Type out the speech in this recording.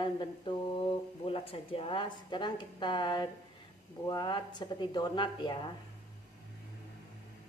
Bentuk bulat saja. Sekarang kita buat seperti donat ya.